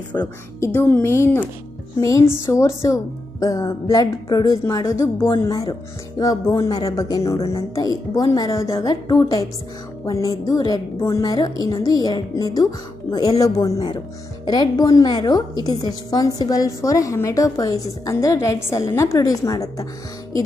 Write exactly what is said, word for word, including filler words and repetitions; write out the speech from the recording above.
ಇದು main main source blood produce ಮಾಡೋದು bone marrow. ಇವಾಗ ಬೋನ್ ಮ್ಯಾರೋ ಬಗ್ಗೆ ನೋಡೋಣ ಅಂತ. ಬೋನ್ ಮ್ಯಾರೋದಾಗ ಟೂ ಟೈಪ್ಸ್, ಒಂದನೇದು red bone marrow, ಇನ್ನೊಂದು ಎರಡನೇದು yellow bone marrow. Red bone marrow it is responsible for hematopoiesis, ಅಂದರೆ ರೆಡ್ ಸೆಲ್ಲನ್ನು ಪ್ರೊಡ್ಯೂಸ್ ಮಾಡುತ್ತೆ. ಇದು.